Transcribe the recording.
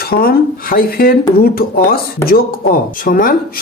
সম hyphen root অস যোগ অ সমান।